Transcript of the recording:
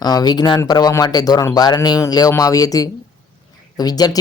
વિજ્ઞાન પ્રવાહ માટે ધોરણ 12ની લેવામાં આવી હતી. વિદ્યાર્થી.